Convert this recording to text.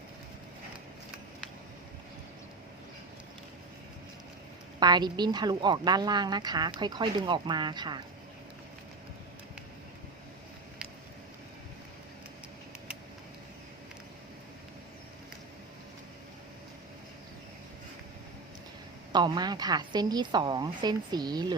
ปลายริบบิ้นทะลุออกด้านล่างนะคะ ค่อยๆดึงออกมาค่ะ ต่อมาค่ะ เส้นที่2เส้นสีเหลื